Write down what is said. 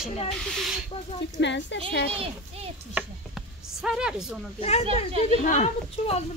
Gitmez de ser. İyi etmişler. Sereriz onu biz. Ben dedim armut çuval mı?